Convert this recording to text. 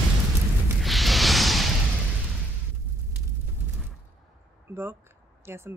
Bok, ja sam.